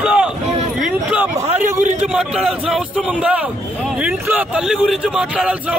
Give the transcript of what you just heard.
ఇంట్లో భార్య గురించి మాట్లాడాల్సిన అవసరం ఉందా? ఇంట్లో తల్లి గురించి మాట్లాడాల్సిన